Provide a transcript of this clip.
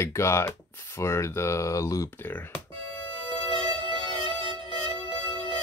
Got for the loop there.